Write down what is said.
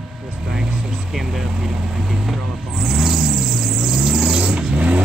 This bank's so skinned up you don't think you can crawl up on it.